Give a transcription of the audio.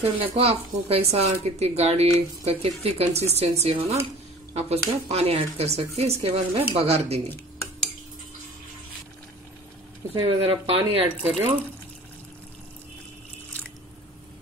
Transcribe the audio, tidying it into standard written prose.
कर को आपको कैसा कितनी गाढ़ी कितनी कंसिस्टेंसी हो ना, आप उसमें पानी ऐड कर सकती है। इसके बाद मैं बघार देंगे। इसमें मैं ज़रा पानी ऐड कर रही हूँ।